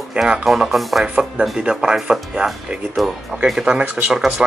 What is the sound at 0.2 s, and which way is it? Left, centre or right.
Speech, right.